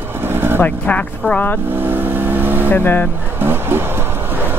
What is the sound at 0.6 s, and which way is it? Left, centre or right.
Speech, left.